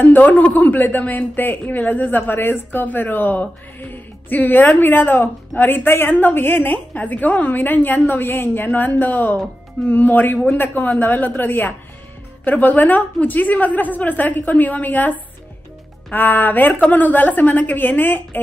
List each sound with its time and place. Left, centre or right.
0.0 s speech: left